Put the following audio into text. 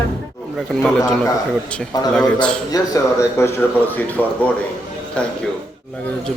আমরা এখন মালের জন্য অপেক্ষা করছি, luggage. Passengers are requested to proceed for boarding. Thank you. লাগেজের জন্য।